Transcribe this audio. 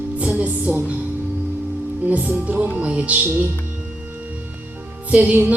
Це не сон, не синдром маячні. Це війна.